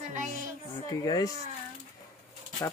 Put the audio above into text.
Okay guys.